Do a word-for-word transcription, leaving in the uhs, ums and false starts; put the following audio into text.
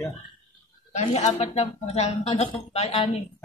Bali, apat lang po kasama anak ko. Bali, anim.